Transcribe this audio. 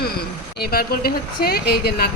এবার বলবে হচ্ছে এই যে নাক।